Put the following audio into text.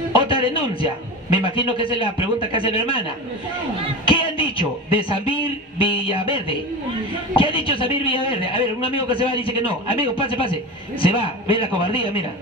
Otra denuncia. Me imagino que esa es la pregunta que hace la hermana. ¿Qué han dicho de Zamir Villaverde? ¿Qué ha dicho Zamir Villaverde? A ver, un amigo que se va dice que no. Amigo, pase, pase. Se va, ve la cobardía, mira.